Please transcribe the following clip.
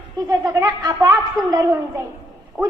तुझं जगणं आपोआप सुंदर होऊन जाईल.